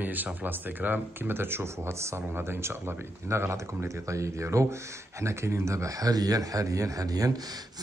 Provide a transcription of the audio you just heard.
هشام في الانستغرام. كما تتشوفوا هذا الصالون هذا ان شاء الله بإذن الله غنعطيكم les détails ديالو. حنا كاينين دابا حاليا.